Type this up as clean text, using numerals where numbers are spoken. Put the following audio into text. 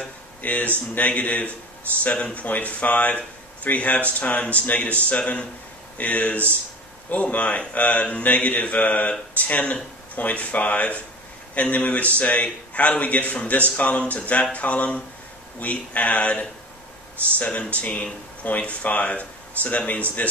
Is negative 7.5. 3 halves times negative 7 is, oh my, negative 10.5. And then we would say, how do we get from this column to that column? We add 17.5. So that means this